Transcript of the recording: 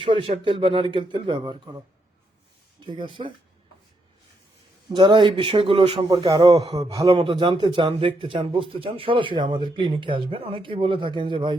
সরিষার তেল বা নারিকেল তেল ব্যবহার করো, ঠিক আছে? যারা এই বিষয়গুলো সম্পর্কে আরো ভালো মতো জানতে চান, দেখতে চান, বুঝতে চান, সরাসরি আমাদের ক্লিনিকে আসবেন। অনেকেই বলে থাকেন যে ভাই।